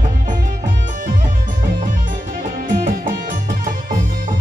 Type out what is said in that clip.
(no speech)